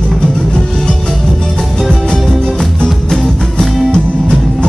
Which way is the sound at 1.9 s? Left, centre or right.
Centre.